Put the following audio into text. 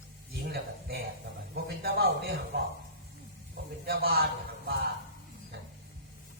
หญิงแล้วก็แตกกันไปบ่เป็นตาเบ้าเด้หังเว้า บ่เป็นตาว่าเด้หังว่า